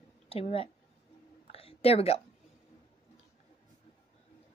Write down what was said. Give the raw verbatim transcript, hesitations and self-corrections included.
Take me back. There we go.